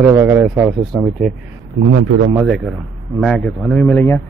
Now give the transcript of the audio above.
وغیرہ سارا سسٹم اتھے گھومو پھرو، مزے کرو۔ میں کہ تہانوں وی ملائیاں۔